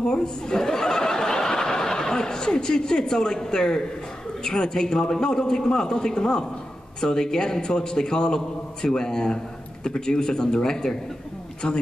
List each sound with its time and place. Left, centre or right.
0.0 s chuckle: left
4.5 s a man's voice: left
11.6 s a man's voice: left